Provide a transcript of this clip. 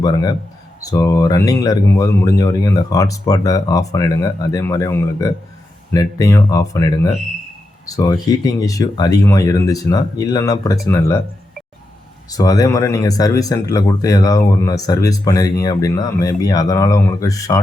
பாருங்கள். ஸோ ரன்னிங்கில் இருக்கும்போது முடிஞ்ச வரைக்கும் இந்த ஹாட்ஸ்பாட்டை ஆஃப் பண்ணிவிடுங்க. அதே மாதிரி உங்களுக்கு நெட்டையும் ஆஃப் பண்ணிவிடுங்க. So heating issue அதிகமாக இருந்துச்சுன்னா, இல்லைன்னா பிரச்சனை இல்லை. ஸோ அதே மாதிரி நீங்கள் சர்வீஸ் சென்டரில் கொடுத்து ஏதாவது ஒன்று சர்வீஸ் பண்ணியிருக்கீங்க அப்படின்னா மேபி அதனால் உங்களுக்கு ஷார்ட்.